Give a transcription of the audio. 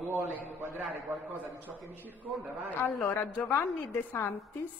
Vuole inquadrare qualcosa di ciò che mi circonda, vai. Allora, Giovanni De Santis.